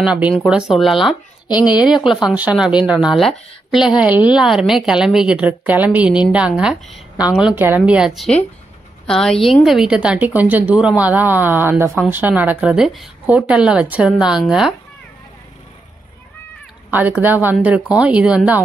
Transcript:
அப்படின்னு கூட சொல்லலாம். எங்கள் ஏரியாக்குள்ளே ஃபங்க்ஷன் அப்படின்றனால பிள்ளைங்க எல்லாருமே கிளம்பி நின்றாங்க. நாங்களும் கிளம்பியாச்சு. எங்கள் வீட்டை தாண்டி கொஞ்சம் தூரமாக தான் அந்த ஃபங்க்ஷன் நடக்கிறது. ஹோட்டலில் வச்சுருந்தாங்க, அதுக்கு தான் வந்திருக்கோம். இது வந்து.